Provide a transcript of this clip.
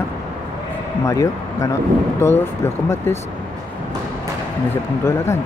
Mario ganó todos los combates en ese punto de la cancha.